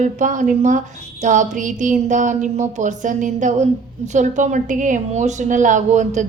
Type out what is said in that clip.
ಸ್ವಲ್ಪ ನಿಮ್ಮ ಪ್ರೀತಿಯಿಂದ, ನಿಮ್ಮ ಪರ್ಸನ್ನಿಂದ ಒಂದು ಸ್ವಲ್ಪ ಮಟ್ಟಿಗೆ ಎಮೋಷನಲ್ ಆಗುವಂಥದ್ದು.